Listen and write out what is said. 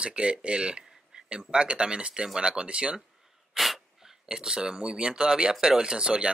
Sé que el empaque también esté en buena condición. Esto se ve muy bien todavía, pero el sensor ya